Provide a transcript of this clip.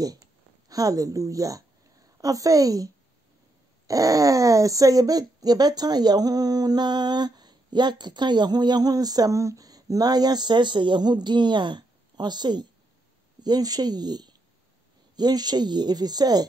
Hallelujah. Afei, sɛ yɛbɛtan yɛn ho na yɛakeka yɛn ho yɛn ho nsɛm na yɛasɛesɛe yɛn ho din a, ɔse yɛnhwɛ yie. Yɛnhwɛ yie ɛfiri sɛ.